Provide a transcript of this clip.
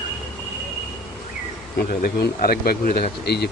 আচ্ছা দেখুন আরেকবার ঘুরে দেখাচ্ছি। এই যে।